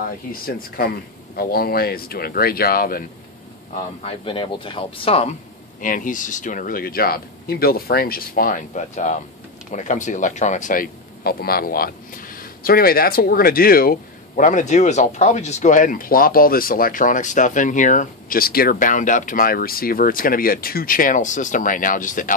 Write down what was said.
He's since come a long way. He's doing a great job, and I've been able to help some, and he's just doing a really good job. He can build a frame just fine, but when it comes to the electronics, I help him out a lot. So anyway, that's what we're going to do. What I'm going to do is I'll probably just go ahead and plop all this electronic stuff in here, just get her bound up to my receiver. It's going to be a two-channel system right now, just the